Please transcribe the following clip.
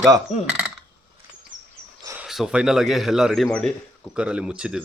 So final ಆಗಿ ಎಲ್ಲ ready ಮಾಡಿ ಕುಕ್ಕರಲ್ಲಿ ಮುಚ್ಚಿದ್ದೀವಿ.